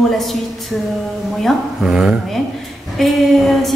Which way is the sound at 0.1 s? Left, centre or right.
Centre.